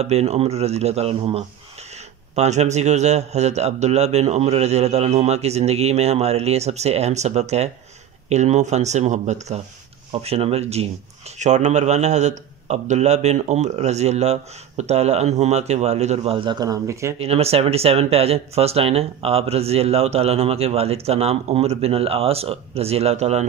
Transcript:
बिन उमर रज़ी अल्लाह तआला अन्हुमा। पाँचवा MCQ है, हज़रत अब्दुल्ला बिन उमर रज़ी अल्लाह तआला अन्हुमा की ज़िंदगी में हमारे लिए सबसे अहम सबक है इल्म फ़न से मोहब्बत का। Option number ji. Short number 1 है, हज़रत अब्दुल्ला बिन उमर रज़ी अल्लाह तआला अन्हुमा के वालिद और वालिदा का नाम लिखें। पेज नंबर 77 पे आ जाए। फर्स्ट लाइन है, आप रज़ी अल्लाह तआला अन्हुमा के वालिद का नाम उमर बिन अल-आस रज़ी अल्लाह तआला।